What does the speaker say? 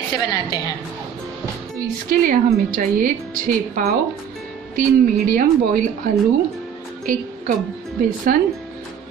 कैसे बनाते हैं? तो इसके लिए हमें चाहिए 6 पाव, 3 मीडियम बॉईल आलू, 1 कप बेसन।